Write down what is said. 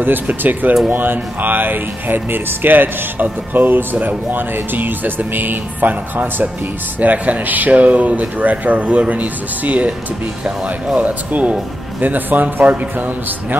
For this particular one, I had made a sketch of the pose that I wanted to use as the main final concept piece that I kind of show the director or whoever needs to see it to be kind of like, oh, that's cool. Then the fun part becomes, now